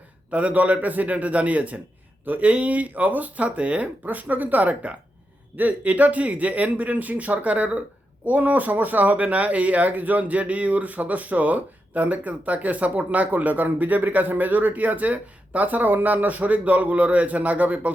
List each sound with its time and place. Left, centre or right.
0.3 s speech: right